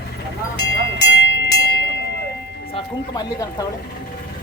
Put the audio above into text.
Sir, ಕುಂಕುಮ ಅಲ್ಲಿ ತಗೊಳ್ಳಿ.